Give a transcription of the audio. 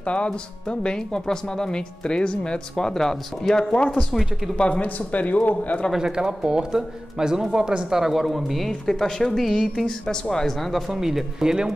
Também com aproximadamente 13 metros quadrados. E a quarta suíte aqui do pavimento superior é através daquela porta, mas eu não vou apresentar agora o ambiente porque está cheio de itens pessoais, né, da família. E ele é um